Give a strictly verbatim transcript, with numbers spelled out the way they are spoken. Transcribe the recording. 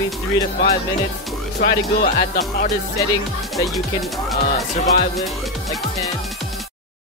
Three to five minutes. Try to go at the hardest setting that you can uh, survive with, like ten.